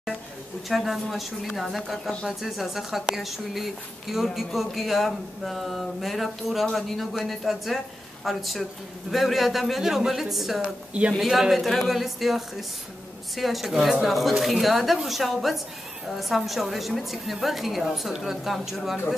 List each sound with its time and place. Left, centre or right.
0.7 s a woman's voice: centre
10.6 s speech: centre
11.1 s a woman's voice: centre